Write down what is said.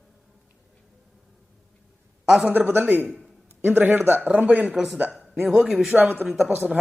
ಆ ಸಂದರ್ಭದಲ್ಲಿ ಇಂದ್ರ ಹೇಳ್ದ, ರಂಭೆಯನ್ನು ಕಳಿಸಿದ, ನೀವು ಹೋಗಿ ವಿಶ್ವಾಮಿತ್ರನ ತಪಸ್ಸನ್ನು.